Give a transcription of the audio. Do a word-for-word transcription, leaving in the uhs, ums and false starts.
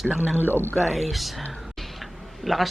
Lang ng loob, guys. Lakas.